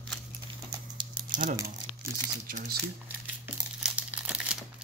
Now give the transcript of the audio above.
I don't know if this is a jersey.